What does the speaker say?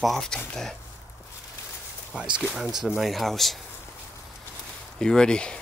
Bathtub there. Right, let's get round to the main house. You ready?